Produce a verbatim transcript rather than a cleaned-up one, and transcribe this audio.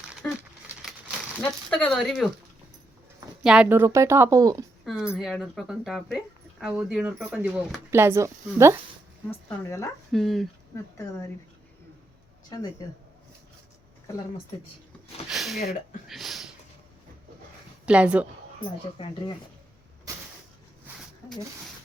ಮೆತ್ತಗದಾವ ರೀ ಇವು. ಎರಡು ನೂರು ರೂಪಾಯಿ ಟಾಪ್ ಅವು. ಹ್ಞೂ, ಎರಡು ನೂರು ರೂಪಾಯಿ ಒಂದು ಟಾಪ್ ರೀ ಅವು, ಏಳ್ನೂರು ರೂಪಾಯಿ ಒಂದು ಇವು. Palazzo the. ಮಸ್ತ್ ನೋಡಿದಲ್ಲ? ಹ್ಞೂ. ಮೆತ್ತಗದಾವ ರೀ, ಚಂದ ಐತಿ ಅದು. ಕಲರ್ ಮಸ್ತ್ ಐತಿ. ಇವೆರಡು. Palazzo. Palazzo pant ರೀ. ಹಾಗೆ.